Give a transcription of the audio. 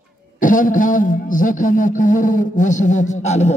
ከብካብ ዘከመ ክቡር ወስበት አልቦ።